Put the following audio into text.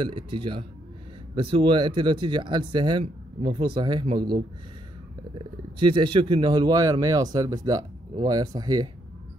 الاتجاه، بس هو انت لو تيجي على السهم المفروض صحيح مقلوب. كنت أشك انه ال wire ما يوصل، بس لا، ال wire صحيح.